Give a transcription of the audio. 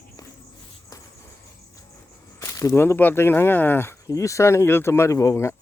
இது வந்து பார்த்தீங்கன்னாங்க ஈசானி இழுத்த மாதிரி போகுங்க.